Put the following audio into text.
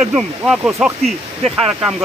एकदम उहाँको शक्ति देखाएर काम।